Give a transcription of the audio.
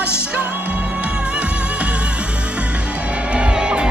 Aşka.